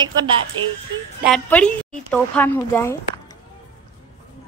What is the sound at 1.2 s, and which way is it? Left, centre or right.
A woman's voice, centre.